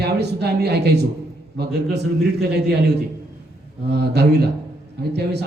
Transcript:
त्यावेळेस सुद्धा आम्ही ऐकायचो बा गरकर सर मिनिट का काहीतरी आले होते दहावीला आणि त्यावेळेस.